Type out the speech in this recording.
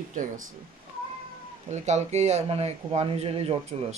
ঠিকঠাক আছে। তাহলে কালকেই মানে খুব আনইউজুয়ালি জ্বর চলে আসছে।